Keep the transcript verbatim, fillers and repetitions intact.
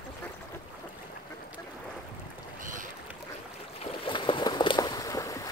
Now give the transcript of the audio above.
(no speech)